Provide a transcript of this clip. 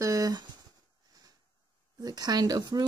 the kind of